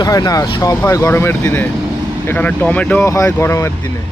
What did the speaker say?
হয় না, সব হয় গরমের দিনে। এখানে টমেটো হয় গরমের দিনে।